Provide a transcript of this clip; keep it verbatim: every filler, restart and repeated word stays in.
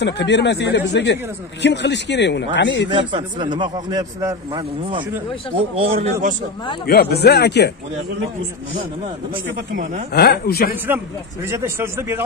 Qilib bermasanglar, bizaga kim qilish kerak uni? Qani ayting. Tushunmayapman, sizlar nima xohlayapsizlar? Man umuman o'g'irlik boshqa. Yo'q, biza aka. Nima, nima, nima? Uchtepa tumani. Ha, o'sha. Birinchidan, rejada ishlovchilar bu yerda.